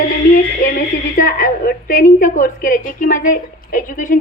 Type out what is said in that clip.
मी एक MSCBचा ट्रेनिंगचा कोर्स केला, जे की माझं एज्युकेशन.